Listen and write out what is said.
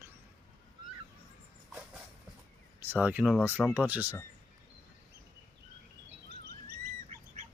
Sakin ol aslan parçası.